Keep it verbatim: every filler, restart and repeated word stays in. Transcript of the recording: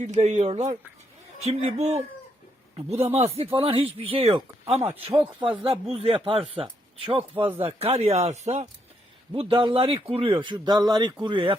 Şekilde yiyorlar. Şimdi bu budamaslık falan hiçbir şey yok. Ama çok fazla buz yaparsa, çok fazla kar yağarsa bu dalları kuruyor. Şu dalları kuruyor.